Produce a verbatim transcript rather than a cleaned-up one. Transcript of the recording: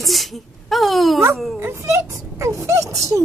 Oh. Een flits, een flitsje.